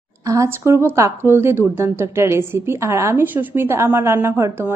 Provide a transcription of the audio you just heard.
আজ করব কাঁকরোল দিয়ে দুর্দান্ত একটা রেসিপি। আর আমি সুস্মিতা, আমার রান্নাঘর তোমাদের।